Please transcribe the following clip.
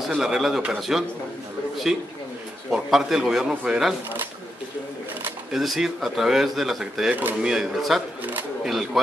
Las reglas de operación, ¿sí?, por parte del gobierno federal, es decir, a través de la Secretaría de Economía y del SAT, en el cual